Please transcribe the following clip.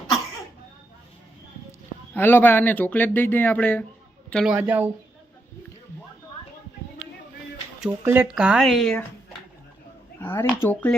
હાલો ભાઈ, આને ચોકલેટ દઈ દઈએ આપણે. ચલો, આ જાઓ. ચોકલેટ કાંઈ હારી ચોકલેટ.